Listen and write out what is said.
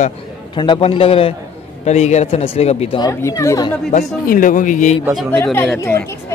ठंडा पानी लग रहा है, पहले ये कह रहा था नेस्ले का पीता हूँ, अब ये पी रहा है। बस इन लोगों की यही बस रोने धोने रहते हैं।